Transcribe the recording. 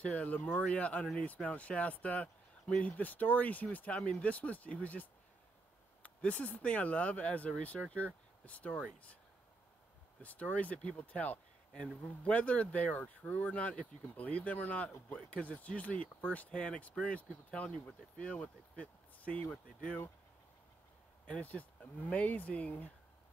To Lemuria underneath Mount Shasta. I mean, the stories he was telling, I mean, this is the thing I love as a researcher, the stories. The stories that people tell. And whether they are true or not, if you can believe them or not, because it's usually first-hand experience, people telling you what they feel, what they see, what they do. And it's just amazing.